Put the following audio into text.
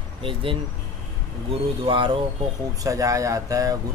इस दिन गुरुद्वारों को खूब सजाया जाता है।